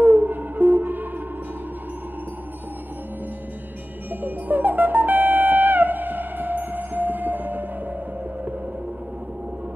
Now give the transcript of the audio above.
(no speech)